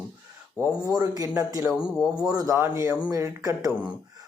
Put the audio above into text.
ஒவ்வொரு கிண்ணத்திலும் ஒவ்வொரு தானியம் இருக்கட்டும்.